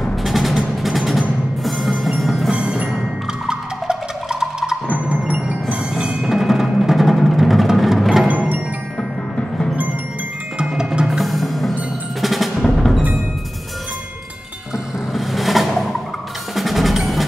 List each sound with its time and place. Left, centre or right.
0.0 s music: centre
2.5 s tubular bells: centre
3.4 s music: centre
5.3 s tubular bells: right
6.2 s music: centre
8.3 s music: right
10.6 s music: centre
15.1 s a sound: centre
16.5 s percussion: centre